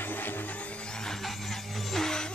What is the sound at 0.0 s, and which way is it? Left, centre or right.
Music, left.